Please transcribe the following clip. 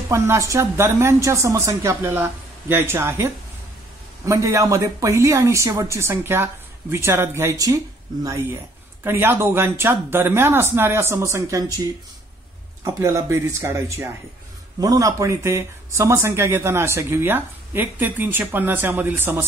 50च्या दरम्यानच्या समसंख्या आपल्याला घ्यायच्या आहेत. म्हणजे यामध्ये पहिली आणि शेवटची संख्या विचारात घ्यायची नाहीये, कारण या दोघांच्या दरम्यान असणाऱ्या समसंख्यांची आपल्याला बेरीज काढायची आहे. म्हणून आपण इथे समसंख्या घेताना अशा घेऊया, 1 ते 350 यामधील.